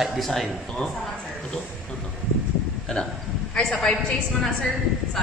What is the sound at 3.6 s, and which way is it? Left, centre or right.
Speech, centre.